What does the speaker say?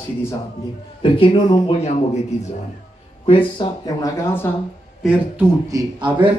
Disabili, perché noi non vogliamo ghettizzare. Questa è una casa per tutti, aperta.